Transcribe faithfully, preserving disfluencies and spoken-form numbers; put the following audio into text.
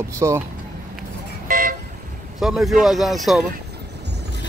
So, so my viewers and sub.